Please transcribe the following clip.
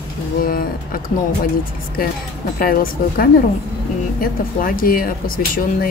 В окно водительское направила свою камеру. Это флаги, посвященные